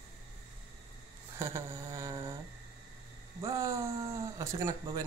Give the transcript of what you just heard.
Bye. Oh, sige na. Bye-bye.